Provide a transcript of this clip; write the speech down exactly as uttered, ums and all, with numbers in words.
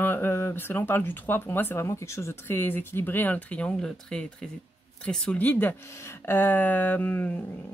Euh, parce que là, on parle du trois, pour moi, c'est vraiment quelque chose de très équilibré, hein, le triangle, très, très, très solide. Euh,